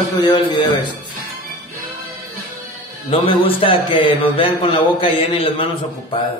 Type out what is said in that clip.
Cuánto lleva el video este. No me gusta que nos vean con la boca llena y las manos ocupadas.